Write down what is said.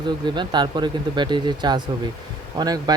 দিবেন, তারপরে কিন্তু ব্যাটারিটি চার্জ হবে। অনেক।